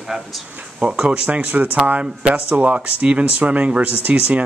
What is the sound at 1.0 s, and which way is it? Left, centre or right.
Speech, right.